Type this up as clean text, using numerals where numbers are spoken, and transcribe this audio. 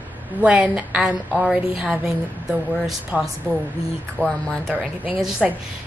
When I'm already having the worst possible week or month or anything. It's just like,